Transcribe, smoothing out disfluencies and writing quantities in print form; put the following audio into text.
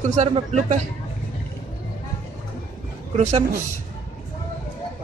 Cruzar, Lupe. Crucemos.